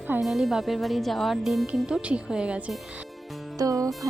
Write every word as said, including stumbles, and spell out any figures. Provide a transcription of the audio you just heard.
Finally বাপের বাড়ি যাওয়ার দিন কিন্তু ঠিক হয়ে গেছে। তো।